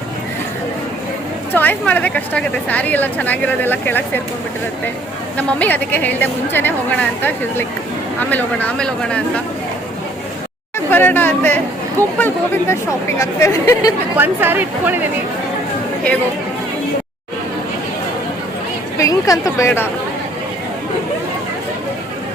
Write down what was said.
Choice ಮಾಡೋದೇ ಕಷ್ಟ ಆಗುತ್ತೆ. ಸ್ಯಾರಿ ಎಲ್ಲ ಚೆನ್ನಾಗಿರೋದೆಲ್ಲ ಕೆಳಗೆ ಸೇರ್ಕೊಂಡ್ಬಿಟ್ಟಿರುತ್ತೆ. ನಮ್ಮ ಮಮ್ಮಿಗೆ ಅದಕ್ಕೆ ಹೇಳಿದೆ ಮುಂಚೆನೇ ಹೋಗೋಣ ಅಂತ. ಶೀಸ್ ಲೈಕ್, ಆಮೇಲೆ ಹೋಗೋಣ, ಆಮೇಲೆ ಹೋಗೋಣ ಅಂತ. ಬರೋಣ ಅಂದೆ. ಗುಂಪಲ್ಲಿ ಗೋವಿಂದ ಶಾಪಿಂಗ್ ಆಗ್ತದೆ. ಒಂದು ಸ್ಯಾರಿ ಇಟ್ಕೊಂಡಿದ್ದೀನಿ ಹೇಗೋ. ಪಿಂಕ್ ಅಂತೂ ಬೇಡ.